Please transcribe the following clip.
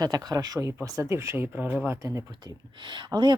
Я так хорошо її посадив, що її проривати не потрібно. Але я